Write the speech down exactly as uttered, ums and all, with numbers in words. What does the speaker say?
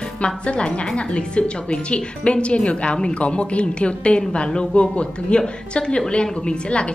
Mặc rất là nhã nhặn lịch sự cho quý anh chị. Bên trên ngực áo mình có một cái hình thêu tên và logo của thương hiệu. Chất liệu len của mình sẽ là cái